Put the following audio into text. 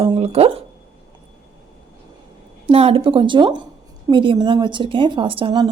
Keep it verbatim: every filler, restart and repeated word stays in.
உங்களுக்கு. நான் அடுப்பு கொஞ்சம் மீடியம் தாங்க வச்சுருக்கேன், ஃபாஸ்ட்டாலாம்.